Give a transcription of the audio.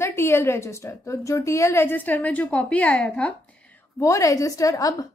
The TL register. तो जो TL register में जो कॉपी आया था वो रजिस्टर अब